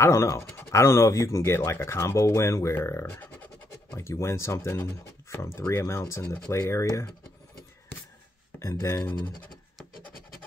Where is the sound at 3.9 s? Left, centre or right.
Left.